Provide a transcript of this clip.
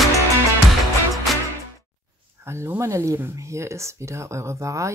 Hallo meine Lieben, hier ist wieder eure Vara.